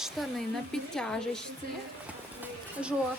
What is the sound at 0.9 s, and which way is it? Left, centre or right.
Speech, centre.